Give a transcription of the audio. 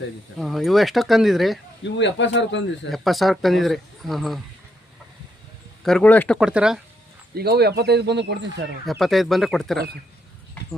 ಹಾಂ, ಇವು ಎಷ್ಟಕ್ಕೆ ತಂದಿದ್ರಿ? ಇವು 70,000 ತಂದ್ವಿ ಸರ್. 70,000ಕ್ಕೆ ತಂದಿದ್ರಿ. ಹಾಂ, ಕರುಗಳು ಎಷ್ಟು ಕೊಡ್ತೀರಾ? ಈಗ ಅವು 75 ಬಂದು ಕೊಡ್ತೀನಿ ಸರ್. 75 ಬಂದರೆ ಕೊಡ್ತೀರಾ?